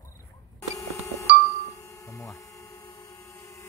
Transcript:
Vamos lá.